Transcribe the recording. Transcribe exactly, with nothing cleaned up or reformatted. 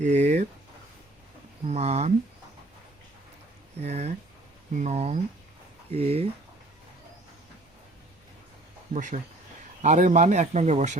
এর মান এক নং এ বসাই, আর এর মান এক নং এ বসাই।